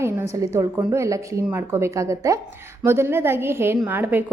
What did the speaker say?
ಇನ್ನೊಂದ್ಸಲಿ ತೊಳ್ಕೊಂಡು ಎಲ್ಲ ಕ್ಲೀನ್ ಮಾಡ್ಕೋಬೇಕಾಗತ್ತೆ. ಮೊದಲನೇದಾಗಿ ಏನು ಮಾಡಬೇಕು?